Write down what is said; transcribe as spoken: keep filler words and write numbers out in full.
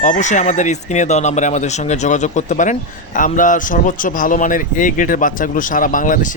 অবশ্যই আমাদের স্ক্রিনে দেওয়া নাম্বারে আমাদের সঙ্গে যোগাযোগ করতে পারেন। আমরা সর্বোচ্চ ভালো মানের এ গ্রেডের বাচ্চাগুলো সারা বাংলাদেশে।